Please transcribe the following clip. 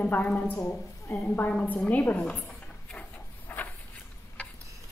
Environments or neighborhoods.